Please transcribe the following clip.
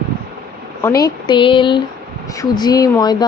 অনেক তেল, সুজি, ময়দা।